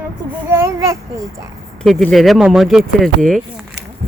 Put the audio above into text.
Kedileri besleyeceğiz. Kedilere mama getirdik.